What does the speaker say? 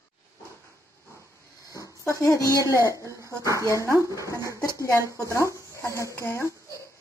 صافي هذه هي الحوته ديالنا. أنا درت ليها الخضرة بحال هكايا.